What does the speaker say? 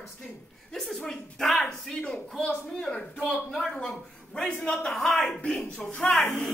Scheme. This is where you die, see? Don't cross me on a dark night or I'm raising up the high beam, so try me.